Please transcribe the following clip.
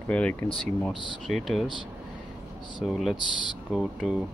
Where I can see more craters. So let's go to.